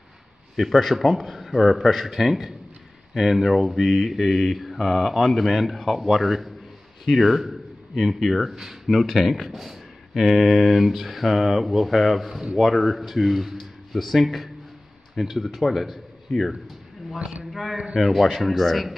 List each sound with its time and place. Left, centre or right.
0.6 s a man's voice: centre
17.2 s a man's voice: right
17.5 s speech: centre